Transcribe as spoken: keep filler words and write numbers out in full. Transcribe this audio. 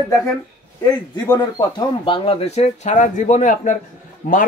দেখেন, এই জীবনের প্রথম বাংলাদেশে সারা জীবনে আপনার।